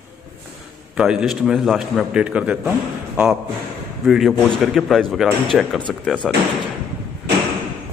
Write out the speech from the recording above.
Price list में last में update कर देता हूँ, आप वीडियो पॉज करके प्राइस वगैरह भी चेक कर सकते हैं सारी चीज़ें।